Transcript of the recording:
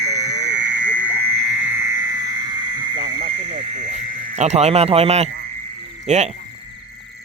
เลย ย่างมาคือแม่ผัว เอาถอยมา ถอยมา เอ้ย